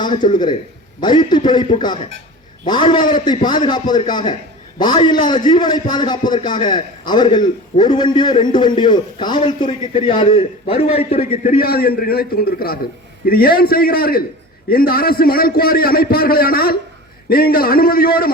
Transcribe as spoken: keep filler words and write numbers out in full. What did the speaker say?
சொல்லுகிறேன், வயிற்று பிழைப்புக்காக, வாழ்வாதாரத்தை பாதுகாப்பதற்காக, வாயில்லாத ஜீவனை பாதுகாப்பதற்காக அவர்கள் ஒரு வண்டியோ ரெண்டு வண்டியோ காவல்துறைக்கு தெரியாது, வருவாய்த்துறைக்கு தெரியாது என்று நினைத்துக் கொண்டிருக்கிறார்கள். இது ஏன் செய்கிறார்கள்? இந்த அரசு மணல் குவாரி அமைப்பார்களே ஆனால் நீங்கள் அனுமதியோடு.